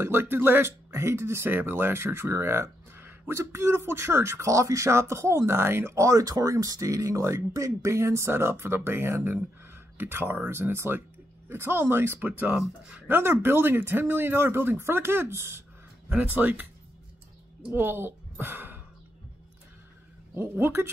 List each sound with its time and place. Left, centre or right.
0.0 s speech: right
12.5 s speech: centre
13.1 s speech: right
16.2 s speech: right
17.7 s a woman's voice: right
20.3 s speech: right